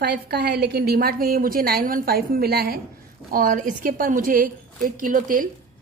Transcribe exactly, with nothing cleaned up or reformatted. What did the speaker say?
Five का है, लेकिन डीमार्ट में ये मुझे nine one five में मिला है। और इसके ऊपर मुझे एक एक किलो तेल।